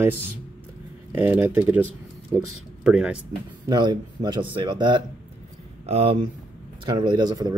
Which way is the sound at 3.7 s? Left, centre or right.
Centre.